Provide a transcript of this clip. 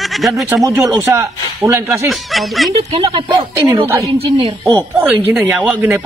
Graduate sa module o sa online classes. Oh, di nindot ka na kay puro, puro Nindot ay. Engineer. Oh, puro engineer yawa ginay.